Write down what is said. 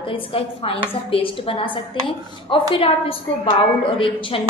इसका एक फाइन सा पेस्ट बना सकते हैं और फिर आप इसको बाउल और एक छन्नी।